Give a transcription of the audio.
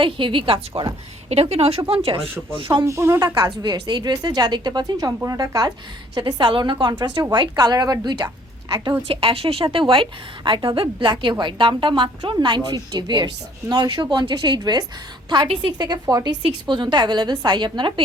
Heavy কাজ করা। এটাও কি 950? 950। সম্পূর্ণটা কাজ ভিউয়ার্স। এই ড্রেসে যা দেখতে পাচ্ছেন সম্পূর্ণটা কাজ, সাথে সালোয়ার কন্ট্রাস্টে হোয়াইট কালার, আবার দুইটা, একটা হচ্ছে অ্যাশের সাথে হোয়াইট আর একটা হবে ব্ল্যাকে হোয়াইট। দামটা মাত্র 950 ভিউয়ার্স, 950 এই ড্রেস। 36 থেকে 46 পর্যন্ত অ্যাভেলেবেল সাইজ আপনারা পেয়ে।